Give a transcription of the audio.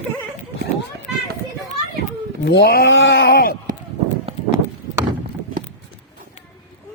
Oğlum ben seni var ya. Wow!